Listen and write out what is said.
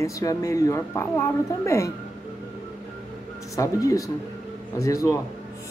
É a melhor palavra também. Você sabe disso, né? Às vezes, ó.